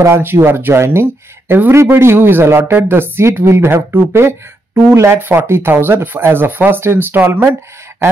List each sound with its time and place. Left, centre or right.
0.0 s speech: right